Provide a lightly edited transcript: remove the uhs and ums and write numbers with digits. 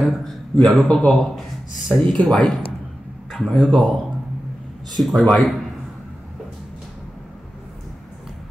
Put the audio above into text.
預留咗嗰個洗衣機位同埋一個雪櫃位。